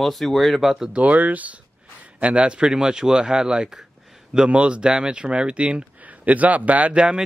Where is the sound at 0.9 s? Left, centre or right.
Right.